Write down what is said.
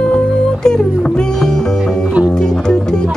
(no speech)